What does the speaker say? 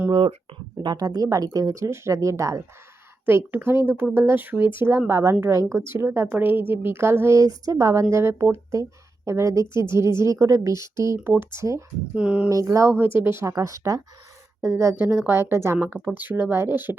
কুমড়োর ডাঁটা দিয়ে বাড়িতে হয়েছিল সেটা দিয়ে ডাল। তো একটুখানি দুপুরবেলা শুয়েছিলাম, বাবান ড্রয়িং করছিল। তারপরে এই যে বিকাল হয়ে এসছে, বাবান যাবে পড়তে। এবারে দেখছি ঝিরিঝিরি করে বৃষ্টি পড়ছে, মেঘলাও হয়েছে বেশ আকাশটা। তার জন্য কয়েকটা জামা কাপড় ছিল বাইরে, সেটা।